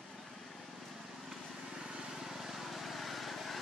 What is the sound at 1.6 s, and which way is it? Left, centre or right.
Vehicle, right.